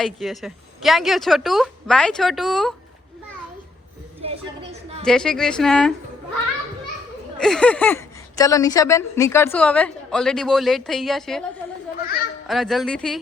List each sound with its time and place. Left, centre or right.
0.0 s speech: centre
4.2 s a sound: centre
5.0 s speech: centre
7.3 s speech: centre
12.5 s speech: centre